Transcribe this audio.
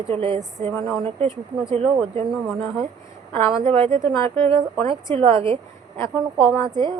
চলে এসছে, মানে অনেকটাই শুকনো ছিল ওর জন্য মনে হয়। আর আমাদের বাড়িতে তো নারকেল গাছ অনেক ছিল আগে, এখন কম আছে।